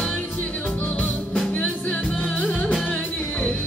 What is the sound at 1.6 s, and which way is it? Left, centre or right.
Music, left.